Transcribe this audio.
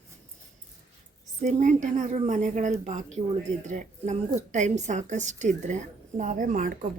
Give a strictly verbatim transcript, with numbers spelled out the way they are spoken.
Cement ಏನಾದರೂ ಮನೆಗಳಲ್ಲಿ ಬಾಕಿ ಉಳಿದಿದ್ರೆ, ನಮಗೂ ಟೈಮ್ ಸಾಕಷ್ಟಿದ್ದರೆ ನಾವೇ ಮಾಡ್ಕೋಬೋದು.